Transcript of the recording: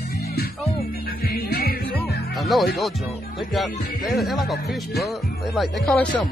Oh. I know it go jump. They like a fish, bro. They call that shit.